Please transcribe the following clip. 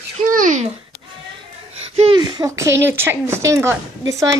Okay, need to check this thing. Got this one.